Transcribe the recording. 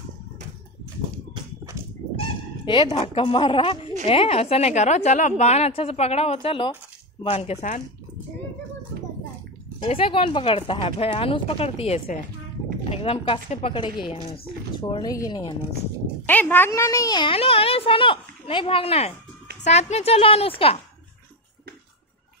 ये धक्का मार रहा है, ऐसा नहीं करो, चलो बहन अच्छा से पकड़ा हो, चलो बहन के साथ। ऐसे कौन पकड़ता है भाई, अनुज पकड़ती है ऐसे, एकदम कस के पकड़ेगी अनुज, छोड़ेगी नहीं अनुज। नहीं भागना नहीं है अनु, अनुज अनु नहीं भागना है, साथ में चलो अनुज का।